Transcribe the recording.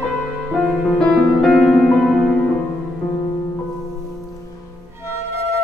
(no speech)